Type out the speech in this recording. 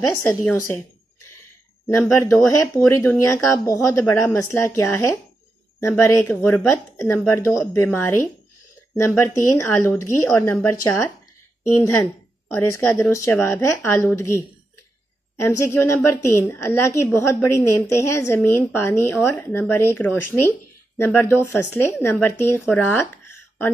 है सदियों से। नंबर 2 है, पूरी दुनिया का बहुत बड़ा मसला क्या है? नंबर 1 गुर्बत, नंबर 2 बीमारी, नंबर 3 आलूदगी और नंबर 4 ईंधन। और इसका दुरुस्त जवाब है आलूदगी। MCQ number 3, अल्लाह की बहुत बड़ी नेमतें हैं ज़मीन, पानी और नंबर 1 रोशनी, नंबर 2 फसलें, नंबर 3 खुराक और।